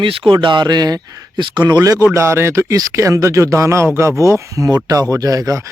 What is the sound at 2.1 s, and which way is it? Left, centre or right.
Speech, right.